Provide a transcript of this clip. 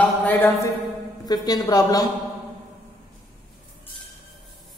Write down 15th problem.